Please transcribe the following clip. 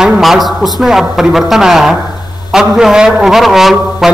Marks, उसमें अब परिवर्तन आया है। अब जो है ओवरऑल।